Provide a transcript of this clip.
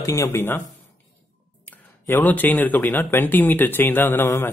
பார்த்தீங்க அப்படின்னா எவ்வளோ செயின் இருக்குது அப்படின்னா 20 மீட்டர் செயின் தான் வந்து நம்ம.